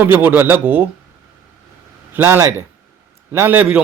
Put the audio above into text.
ပြဖို့အတွက်လက်ကိုလှမ်းလိုက်တယ်လှမ်းလဲပြီးတော့။